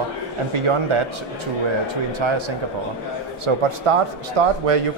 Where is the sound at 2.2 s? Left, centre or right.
Right.